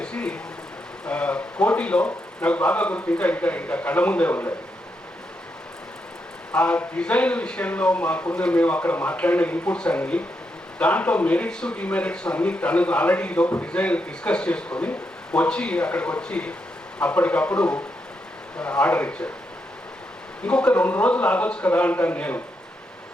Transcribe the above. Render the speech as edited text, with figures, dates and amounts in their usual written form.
చేసి కోటిలో నాకు బాగా గుర్తు, ఇంకా ఇంకా ఇంకా కళ్ళ ముందే ఉంది అది. ఆ డిజైన్ విషయంలో మాకున్న, మేము అక్కడ మాట్లాడిన ఇన్పుట్స్ అన్నీ, దాంట్లో మెరిట్స్ డిమెరిట్స్ అన్నీ తనకు ఆల్రెడీ ఇదొక డిజైన్ డిస్కస్ చేసుకొని వచ్చి అక్కడికి వచ్చి అప్పటికప్పుడు ఆర్డర్ ఇచ్చారు. ఇంకొక 2 రోజులు ఆగొచ్చు కదా అంటాను నేను.